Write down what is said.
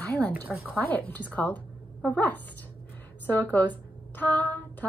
Silent or quiet, which is called a rest. So it goes ta, ta.